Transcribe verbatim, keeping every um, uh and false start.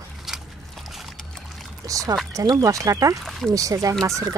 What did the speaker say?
সব যেন মশলাটা মিশে যায় মাছের।